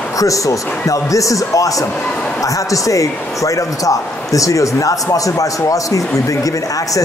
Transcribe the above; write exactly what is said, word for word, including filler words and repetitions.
Crystals. Now this is awesome. I have to say right up the top, this video is not sponsored by Swarovski. We've been given access.